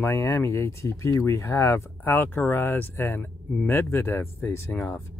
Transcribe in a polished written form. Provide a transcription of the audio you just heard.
Miami ATP, we have Alcaraz and Medvedev facing off.